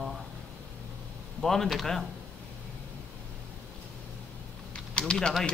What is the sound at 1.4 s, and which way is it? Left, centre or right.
Speech, centre.